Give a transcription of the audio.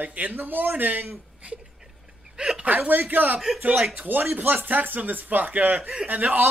Like in the morning, I wake up to like 20 plus texts from this fucker, and they're all